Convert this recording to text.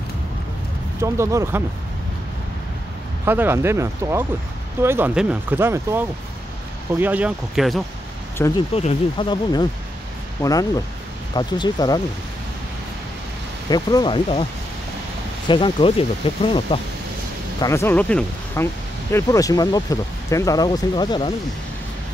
좀 더 노력하면, 하다가 안 되면 또 하고요. 또 해도 안 되면 그 다음에 또 하고, 포기하지 않고 계속 전진 또 전진 하다 보면 원하는 걸 갖출 수 있다라는 거죠. 100%는 아니다. 세상 그 어디에도 100%는 없다. 가능성을 높이는 거다. 한 1%씩만 높여도 된다라고 생각하자라는 겁니다.